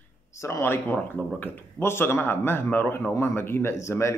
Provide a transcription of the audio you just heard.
السلام عليكم ورحمة الله وبركاته. بصوا يا جماعة، مهما رحنا ومهما جينا الزمالك.